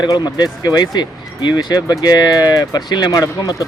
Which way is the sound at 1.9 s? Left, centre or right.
Left.